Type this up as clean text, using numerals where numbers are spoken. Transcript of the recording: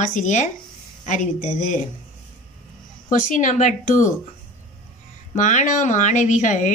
ஆசிரியர் அறிவித்தது. Question number 2, மாணவ மாணவிகள்.